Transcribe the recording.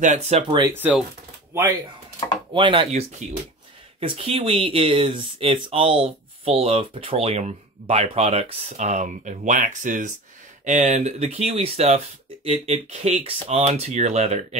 That separates. So why not use kiwi? Because kiwi it's all full of petroleum byproducts and waxes, and the kiwi stuff, it cakes onto your leather.